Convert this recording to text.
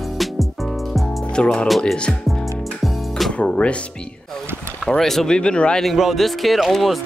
Throttle is crispy. All right, so we've been riding, bro. This kid almost